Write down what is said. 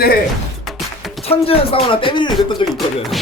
천지연 사우나 때밀이를 됐던 적이 있거든.